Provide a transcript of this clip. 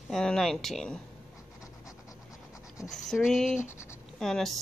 And a 19. A 3 and a